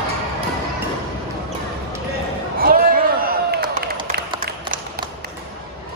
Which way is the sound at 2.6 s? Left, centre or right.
Right.